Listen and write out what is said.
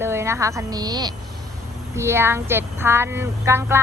เลยนะคะคันนี้ เพียง 7,000 กล